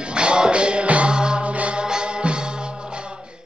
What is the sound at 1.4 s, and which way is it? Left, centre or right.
Music, right.